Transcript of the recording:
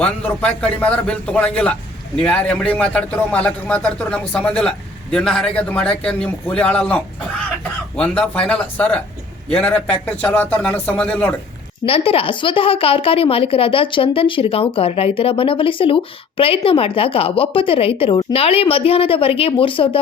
1 ರೂಪಾಯಿ ಕಡಿಮೆ ಆದ್ರೆ ಬಿಲ್ ತಗೊಳಂಗಿಲ್ಲ. ನೀವು ಯಾರು MD ಮಾತಾಡ್ತಿರೋ, ಮಾಲಕಕ್ಕೆ ಮಾತಾಡ್ತಿರೋ, ನಮ್ಗೆ ಸಂಬಂಧ ಇಲ್ಲ. ದಿನ ಹರಗೆ ಅದು ಮಾಡಕ್ಕೆ ನಿಮ್ಮ ಕೂಲಿ ಆಳಲ್ಲ ನಾವು. ಒಂದ ಫೈನಲ್ ಸರ್. ಏನಾರ ಫ್ಯಾಕ್ಟ್ರಿ ಚಾಲೂ ಆತಾರ, ನನಗೆ ಸಂಬಂಧ ಇಲ್ಲ ನೋಡ್ರಿ. ನಂತರ ಸ್ವತಃ ಕಾರ್ಖಾನೆ ಮಾಲೀಕರಾದ ಚಂದನ್ ಶಿರ್ಗಾಂವ್ಕರ್ ರೈತರ ಮನವೊಲಿಸಲು ಪ್ರಯತ್ನ ಮಾಡಿದಾಗ ಒಪ್ಪದ ರೈತರು ನಾಳೆ ಮಧ್ಯಾಹ್ನದವರೆಗೆ 3000.